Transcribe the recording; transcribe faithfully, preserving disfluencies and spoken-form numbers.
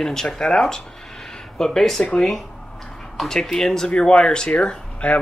And check that out. But basically, you take the ends of your wires here. I have